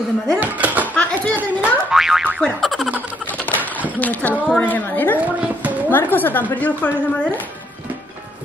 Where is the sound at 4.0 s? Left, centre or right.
Centre.